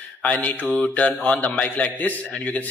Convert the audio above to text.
I need to turn on the mic like this, and you can